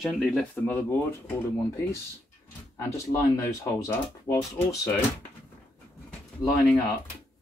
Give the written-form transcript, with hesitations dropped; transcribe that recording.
Gently lift the motherboard all in one piece and just line those holes up, whilst also lining up